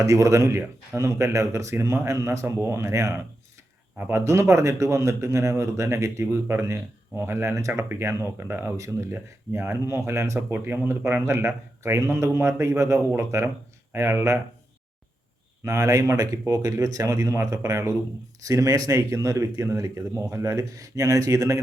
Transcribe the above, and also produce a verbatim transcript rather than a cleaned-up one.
പതിവ്രതനുമില്ല. അത് നമുക്ക് എല്ലാവർക്കും സിനിമ എന്ന സംഭവം അങ്ങനെയാണ്. അപ്പോൾ അതൊന്നും പറഞ്ഞിട്ട് വന്നിട്ട് ഇങ്ങനെ വെറുതെ നെഗറ്റീവ് പറഞ്ഞ് മോഹൻലാലിനെ ചടപ്പിക്കാൻ നോക്കേണ്ട ആവശ്യമൊന്നുമില്ല. ഞാൻ മോഹൻലാലിനെ സപ്പോർട്ട് ചെയ്യാൻ വന്നിട്ട് പറയണതല്ല. ക്രൈം നന്ദകുമാറിന്റെ ഈ വക ഊളത്തരം അയാളുടെ നാലായി മടക്കി പോക്കറ്റിൽ വെച്ചാൽ മതി എന്ന് മാത്രം പറയാനുള്ളൊരു സിനിമയെ സ്നേഹിക്കുന്ന ഒരു വ്യക്തി എന്ന നിലയ്ക്ക് അത് മോഹൻലാൽ ഇനി അങ്ങനെ ചെയ്തിട്ടുണ്ടെങ്കിൽ.